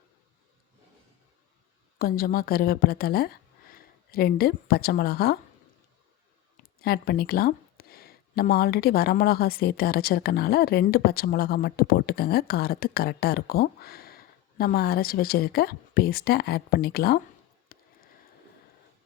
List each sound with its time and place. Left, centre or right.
2.0 s a woman's voice: left
6.6 s speech: left
17.7 s sniff: left